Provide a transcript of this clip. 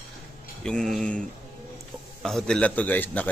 Yung hotel na to guys, naka